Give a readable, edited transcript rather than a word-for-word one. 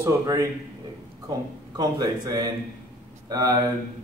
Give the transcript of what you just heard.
Also very complex, and